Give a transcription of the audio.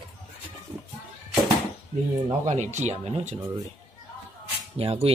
လေယာဉ်နောက်ကနေကြည့်ရမယ်နော်ကျွန်တော်တို့တွေညာကွေ့။